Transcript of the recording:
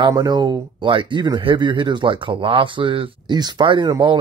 Domino, like even heavier hitters like Colossus. He's fighting them all.